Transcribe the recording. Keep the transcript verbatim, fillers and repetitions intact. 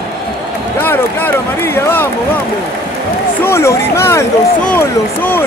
Claro, claro, amarilla, vamos, vamos. Solo Grimaldo, solo, solo.